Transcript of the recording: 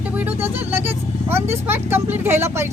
Baidu त्याचं लगेच on the spot complete घ्यायला पाहिजे.